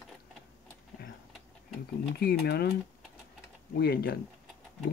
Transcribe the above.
이렇게 움직이면은 위에 이제.